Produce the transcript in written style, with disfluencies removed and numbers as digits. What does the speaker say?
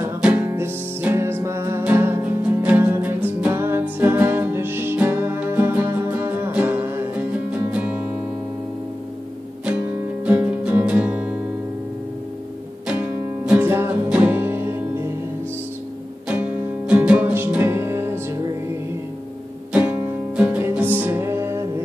This is my life, and it's my time to shine. And I've witnessed much misery and sadness.